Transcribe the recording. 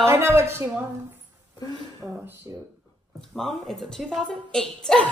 I know what she wants. Oh, shoot. Mom, it's a 2008.